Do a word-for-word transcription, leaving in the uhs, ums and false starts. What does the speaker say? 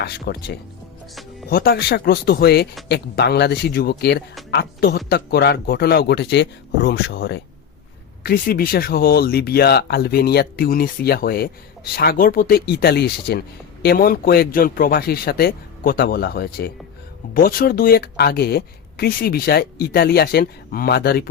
গ্রাস করছে। হতাশাগ্রস্ত হয়ে এক বাংলাদেশি যুবকের আত্মহত্যা করার ঘটনাও ঘটেছে রোম শহরে। কৃষি ভিসাসহ লিবিয়া, আলবেনিয়া, তিউনিসিয়া হয়ে সাগরপথে ইতালি এসেছেন এমন কয়েকজন প্রবাসীর সাথে কথা বলা হয়েছে। বছর দুয়েক আগে কৃষি ভিসায় ইতালি আসেন মাদারীপুর।